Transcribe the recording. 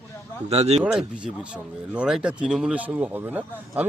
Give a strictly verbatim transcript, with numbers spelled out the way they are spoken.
দার্জিলিং লড়াই বিজেপির সঙ্গে, লড়াইটা তৃণমূলের সঙ্গে হবে না। আমি।